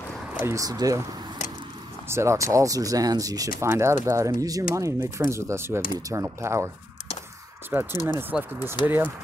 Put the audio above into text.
I used to do. Sedox Halserzans, you should find out about him. Use your money to make friends with us who have the eternal power. It's about 2 minutes left of this video.